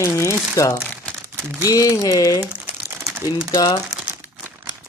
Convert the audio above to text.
हैं इसका। ये है इनका।